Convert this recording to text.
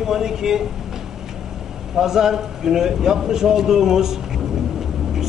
12 Pazar günü yapmış olduğumuz.